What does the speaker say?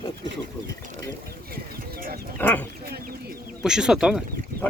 По 600, так?